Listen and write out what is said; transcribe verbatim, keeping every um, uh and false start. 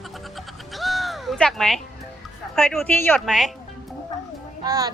รู้จักไหม เคยดูธี่หยดไหม อ่า